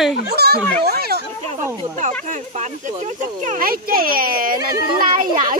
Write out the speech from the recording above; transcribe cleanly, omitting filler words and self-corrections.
Haiz jiex naaiv lai yaac.